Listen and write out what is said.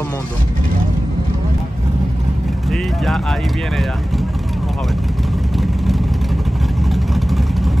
El mundo. Y ya ahí viene ya. Vamos a ver.